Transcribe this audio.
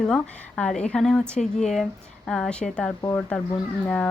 আর এখানে হচ্ছে গিয়ে সে তারপর তার বোন।